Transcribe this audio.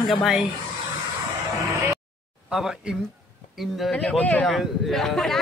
Gabay. Aber in der Ozean. Ja.